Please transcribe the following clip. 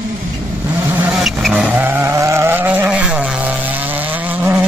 (no speech)